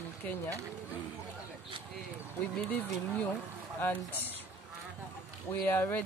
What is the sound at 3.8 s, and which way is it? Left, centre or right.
Speech, left.